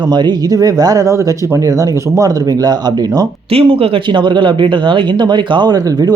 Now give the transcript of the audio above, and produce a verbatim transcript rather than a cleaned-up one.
மாதிரி இதுவே வேற ஏதாவது கட்சி பண்ணியிருந்தா நீங்க சும்மா இருந்திருப்பீங்களா அப்படின்னும், திமுக கட்சி நபர்கள் அப்படின்றதுனால இந்த மாதிரி காவலர்கள் விடு.